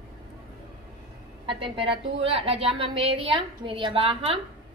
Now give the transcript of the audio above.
A temperatura, la llama media, media baja.